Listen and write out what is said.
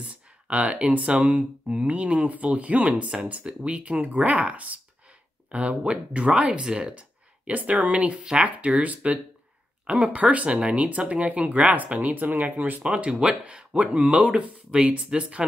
In some meaningful human sense that we can grasp? What drives it? Yes, there are many factors, but I'm a person. I need something I can grasp. I need something I can respond to. What motivates this kind